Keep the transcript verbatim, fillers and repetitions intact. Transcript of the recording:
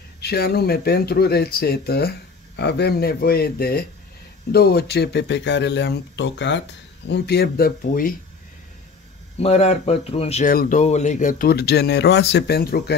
Și anume, pentru rețetă avem nevoie de două cepe pe care le-am tocat, un piept de pui, mărar pătrunjel, două legături generoase pentru că